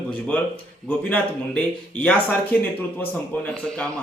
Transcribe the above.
भुजबळ, गोपीनाथ मुंडे यासारखे नेतृत्व संपवण्याचं काम.